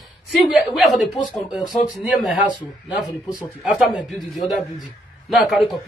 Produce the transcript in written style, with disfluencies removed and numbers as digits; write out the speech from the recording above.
See where for the post something near my house. Oh, now for the post something after my building, the other building. Now I carry computer.